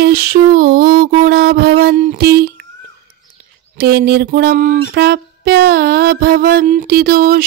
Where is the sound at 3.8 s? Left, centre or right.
Right.